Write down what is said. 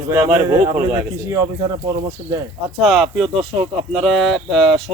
আমার বহু খরচ হয়ে গেছে। কৃষি অফিসারের পরামর্শ দেয়। আচ্ছা প্রিয় দর্শক, আপনারা।